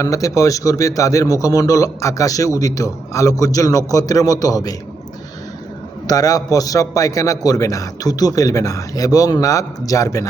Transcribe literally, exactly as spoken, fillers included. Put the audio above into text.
জান্নাতে প্রবেশ করবে তাদের মুখমণ্ডল আকাশে উদিত আলোকোজ্জ্বল নক্ষত্রের মতো হবে। তারা প্রস্রাব পায়খানা করবে না, থুতু ফেলবে না এবং নাক ঝাড়বে না।